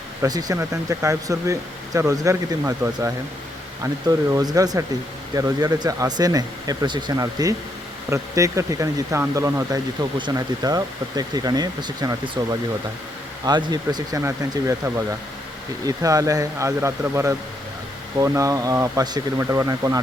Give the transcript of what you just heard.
प्रशिक्षणार्थ्यांच्या कायमस्वरूपीचा रोजगार किती महत्त्वाचा आहे आणि तो रोजगारासाठी, त्या रोजगाराच्या आशेने हे प्रशिक्षणार्थी प्रत्येक ठिकाणी जिथं आंदोलन होत आहे, जिथं उपोषण आहे, तिथं प्रत्येक ठिकाणी प्रशिक्षणार्थी सहभागी होत आहे. आज ही प्रशिक्षणार्थ्यांची व्यथा बघा की इथं आले आहे आज रात्रभर कोण 500 किलोमीटरवर नाही, कोण.